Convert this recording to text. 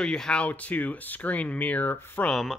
Show you how to screen mirror from